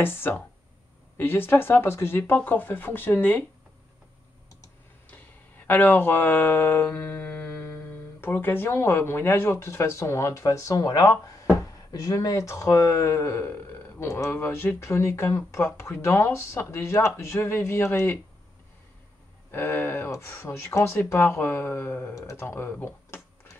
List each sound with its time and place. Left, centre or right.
0.0 s speech: left
5.1 s speech: left
19.5 s speech: left
22.1 s speech: left
22.5 s computer keyboard: left